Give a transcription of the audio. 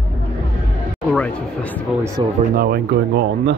Alright, the festival is over now, I'm going on.